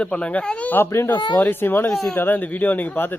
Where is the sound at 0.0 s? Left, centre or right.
Left.